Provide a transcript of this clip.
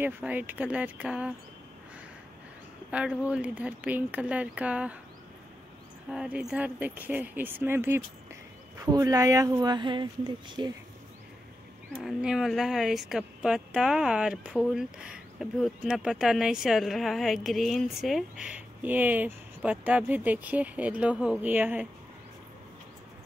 White colour का अड़हुल, इधर पिंक कलर का, और इधर देखिए इसमें भी फूल आया हुआ है। देखिए आने वाला है इसका पत्ता और फूल, अभी उतना पता नहीं चल रहा है ग्रीन से। ये पत्ता भी देखिए येलो हो गया है।